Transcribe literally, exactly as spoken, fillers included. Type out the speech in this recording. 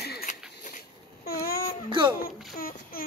Go.